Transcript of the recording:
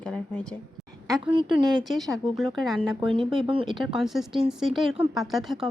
Colour হয়ে যায়। এখন একটু নেড়েচেড়ে সাগুগুলোকে রান্না করে নেব এবং এটার কনসিস্টেন্সিটা এরকম পাতলা থাকা।